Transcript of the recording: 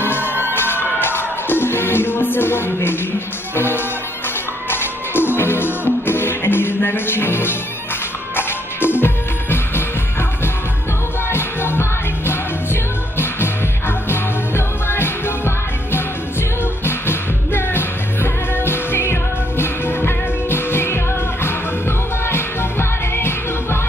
You know I still love you, baby. And you'll never change. I want nobody, nobody but you. I want nobody, nobody but you. 난 사랑 싫어, 네가 아니면 싫어. I want nobody, nobody, nobody.